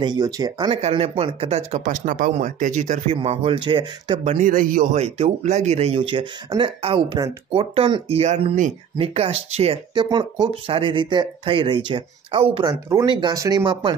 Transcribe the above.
રહ્યો છે. આને કારણે પણ કદાચ કપાસના ભાવમાં તેજી તરફી માહોલ છે તે બની રહ્યો હોય તેવું લાગી રહ્યું છે. અને આ ઉપરાંત કોટન યાર્નની નિકાસ છે તે પણ ખૂબ સારી રીતે થઈ રહી છે. આ ઉપરાંત રૂની ગાંસડીમાં પણ.